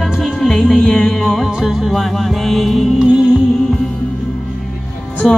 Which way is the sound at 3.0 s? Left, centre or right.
Centre.